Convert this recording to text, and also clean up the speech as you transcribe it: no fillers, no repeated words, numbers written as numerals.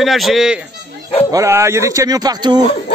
Ménager. Voilà, il y a des camions partout.